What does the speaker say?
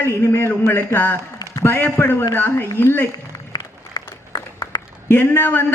இனிமேல் உங்களுக்கு பயப்படுவதாக இல்லை. என்ன.